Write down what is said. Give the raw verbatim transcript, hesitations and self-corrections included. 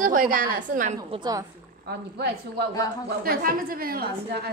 是回甘的，是蛮不错。哦，你不爱吃，我我我。对他们这边的老人家爱。